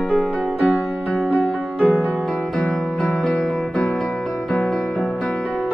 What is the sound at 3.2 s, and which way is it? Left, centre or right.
Music, left.